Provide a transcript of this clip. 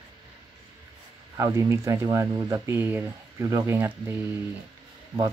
How the MiG-21 would appear if you're looking at the bottom.